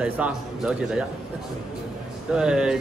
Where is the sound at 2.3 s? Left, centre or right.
Centre.